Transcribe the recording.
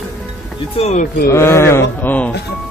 유튜브 그 하려고? 어.